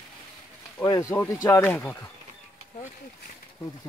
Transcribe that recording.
اوئے، سوٹی چا ݙے کاکا۔ سوٹی چا۔